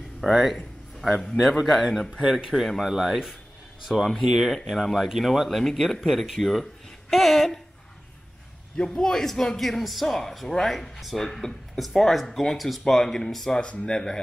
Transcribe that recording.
Right? I've never gotten a pedicure in my life. So I'm here and I'm like, you know what? Let me get a pedicure and your boy is gonna get a massage, all right? So but as far as going to a spa and getting a massage, never.